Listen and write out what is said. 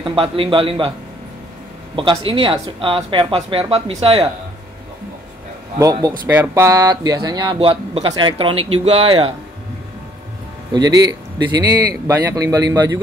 Tempat limbah-limbah. Bekas ini ya, spare part bisa ya. Box-box spare part biasanya buat bekas elektronik juga ya. Tuh, jadi di sini banyak limbah-limbah juga.